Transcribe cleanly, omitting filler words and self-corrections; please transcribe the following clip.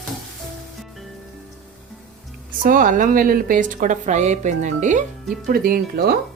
So అల్లం వెల్లుల్లి paste కూడా ఫ్రై అయిపోయిందండి. ఇప్పుడు దీంట్లో